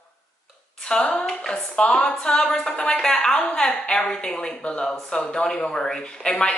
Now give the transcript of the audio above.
tub, a spa tub or something like that. I will have everything linked below, so don't even worry. It might